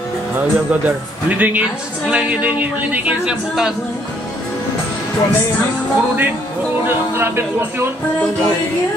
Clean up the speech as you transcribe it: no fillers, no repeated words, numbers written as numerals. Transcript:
Oh, you go there. Leading edge. Leading edge yung butas. Corroded. Corroded. Grabe corrosion.